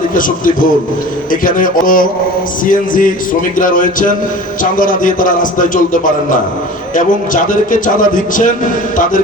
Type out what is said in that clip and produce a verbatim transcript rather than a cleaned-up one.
শক্তি ভুল। এখানে auto CNG শ্রমিকরা রয়েছেন, চাঁদা না দিয়ে তারা রাস্তায় চলতে পারেন না এবং যাদেরকে চাঁদা দিচ্ছেন তাদের।